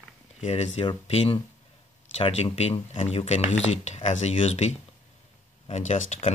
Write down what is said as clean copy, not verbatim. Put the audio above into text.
Here is your pin, charging pin, and you can use it as a USB and just connect.